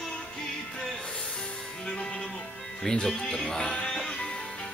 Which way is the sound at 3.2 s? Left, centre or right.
Left.